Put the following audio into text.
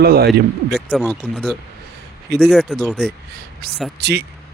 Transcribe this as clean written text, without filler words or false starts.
കാര്യം വ്യക്തമാക്കുന്നത്. ഇത് കേട്ടതോടെ സച്ചി.